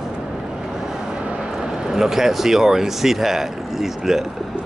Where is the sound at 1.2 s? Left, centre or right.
Right.